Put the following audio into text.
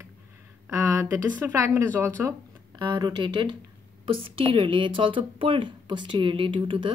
The distal fragment is also rotated posteriorly. It's also pulled posteriorly due to the